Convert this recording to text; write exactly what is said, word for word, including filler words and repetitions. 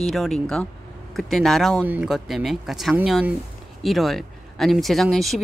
일월인가 그때 날아온 것 때문에, 그러니까 작년 일월 아니면 재작년 십이.